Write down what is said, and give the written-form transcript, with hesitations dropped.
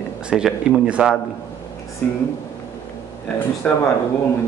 Seja imunizado? Sim. A gente trabalhou no